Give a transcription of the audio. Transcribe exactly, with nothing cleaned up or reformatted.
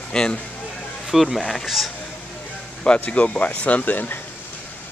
In FoodMaxx. About to go buy something.